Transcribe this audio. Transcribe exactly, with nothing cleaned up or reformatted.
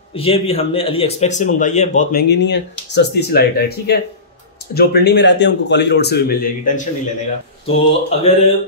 ये भी हमने अली एक्सप्रेस से मंगवाई है, बहुत महंगी नहीं है, सस्ती सी लाइट है, ठीक है। जो पिंडी में रहते हैं उनको कॉलेज रोड से भी मिल जाएगी, टेंशन नहीं लेने का। तो अगर।